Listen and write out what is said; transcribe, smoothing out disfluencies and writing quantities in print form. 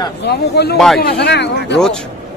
22 রোজ।